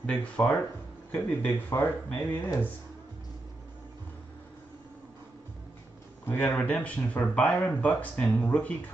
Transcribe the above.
Big fart? Could be big fart. Maybe it is. We got a redemption for Byron Buxton, rookie.